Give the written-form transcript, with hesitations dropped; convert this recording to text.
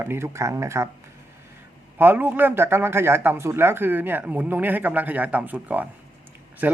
นี้ทุกครั้งนะครับ พอลูกเริ่มจากกำลังขยายต่ำสุดแล้วคือเนี่ยหมุนตรงนี้ให้กำลังขยายต่ำสุดก่อน